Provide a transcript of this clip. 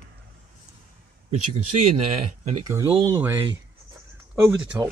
which you can see in there, and it goes all the way over the top.